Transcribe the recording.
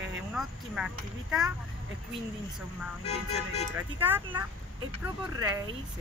È un'ottima attività e quindi insomma ho intenzione di praticarla e proporrei, se